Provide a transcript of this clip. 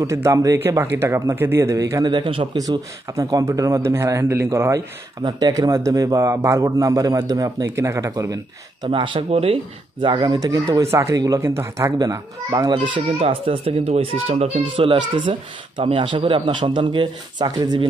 দাম রেখে বাকি টাকা আপনাকে দিয়ে দেবে। এখানে দেখেন সব কিছু আপনার কম্পিউটারের মাধ্যমে হ্যান্ডেলিং করা হয়, আপনার ট্যাগের মাধ্যমে বা বারকোড নাম্বারের মাধ্যমে আপনি কেনাকাটা করবেন। তো আমি আশা করি যে আগামীতে কিন্তু ওই চাকরিগুলো কিন্তু থাকবে না, বাংলাদেশে কিন্তু আস্তে আস্তে কিন্তু ওই সিস্টেমটা কিন্তু চলে আসতেছে। তো আমি আশা করি আপনার সন্তানকে চাকরিজীবী।